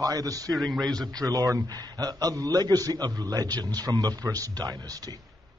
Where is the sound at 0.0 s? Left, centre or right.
Right.